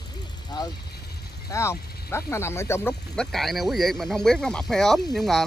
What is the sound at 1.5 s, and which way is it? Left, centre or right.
Speech, centre.